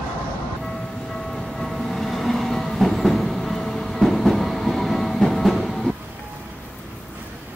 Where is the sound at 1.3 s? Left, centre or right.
Centre.